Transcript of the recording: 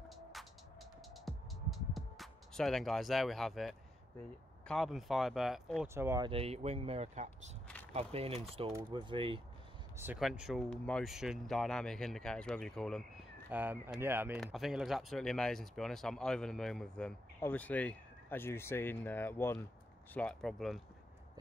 So then guys, there we have it. The carbon fibre AutoID wing mirror caps have been installed with the sequential motion dynamic indicators, whatever you call them. And yeah, I mean, I think it looks absolutely amazing, to be honest. I'm over the moon with them. Obviously, as you've seen, one slight problem.